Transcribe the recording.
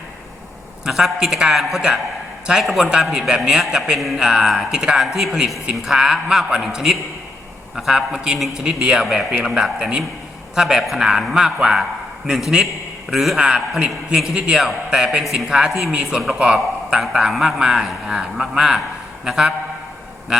นะครับกิจการเขาจะใช้กระบวนการผลิตแบบนี้จะเป็นกิจการที่ผลิตสินค้ามากกว่า 1 ชนิด นะครับเมื่อกี้1ชนิดเดียวแบบเรียงลำดับ แต่นี้ถ้าแบบขนานมากกว่า 1 ชนิด หรืออาจผลิตเพียงชนิดเดียว แต่เป็นสินค้าที่มีส่วนประกอบต่างๆ มากมาย มากๆนะครับ นะ